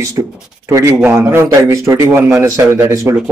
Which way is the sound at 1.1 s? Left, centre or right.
Right.